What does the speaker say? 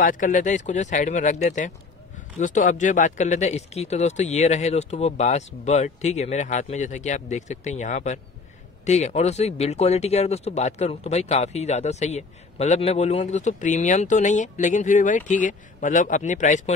बात कर लेते हैं, इसको जो साइड में रख देते हैं दोस्तों। अब जो है बात कर लेते हैं इसकी। तो दोस्तों ये रहे दोस्तों वो बास बड, ठीक है, मेरे हाथ में जैसा कि आप देख सकते हैं यहाँ पर, ठीक है। और दोस्तों बिल्ड क्वालिटी की अगर दोस्तों बात करूँ तो भाई काफ़ी ज़्यादा सही है। मतलब मैं बोलूँगा कि दोस्तों प्रीमियम तो नहीं है लेकिन फिर भी भाई ठीक है, मतलब अपनी प्राइस पॉइंट।